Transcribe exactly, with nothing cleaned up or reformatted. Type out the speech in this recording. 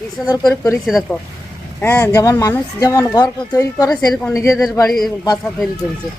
কি সুন্দর করে করেছে দেখো। হ্যাঁ, যেমন মানুষ যেমন ঘর তৈরি করে, সেরকম নিজেদের বাড়ি বাসা তৈরি করেছে।